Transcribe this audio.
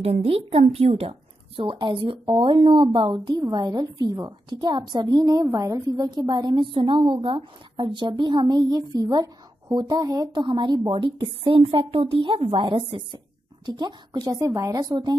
In the computer. So as you all know about the viral fever, ठीक है, आप सभी ने वायरल फीवर के बारे में सुना होगा। और जब भी हमें ये फीवर होता है तो हमारी बॉडी किससे इन्फेक्ट होती है? वायरस से, ठीक है। कुछ ऐसे वायरस होते हैं।